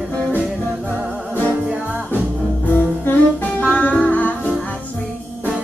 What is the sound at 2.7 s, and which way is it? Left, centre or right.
Music, left.